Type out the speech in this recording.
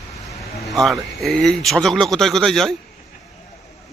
আর এই শশাগুলো কোথায় কোথায় যায়?